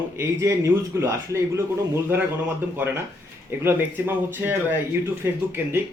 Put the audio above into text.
এই যে নিউজগুলো আসলে এগুলো কোনো মূলধারা গণমাধ্যম করে না, এগুলো ম্যাক্সিমাম হচ্ছে ইউটিউব ফেসবুক কেন্দ্রিক।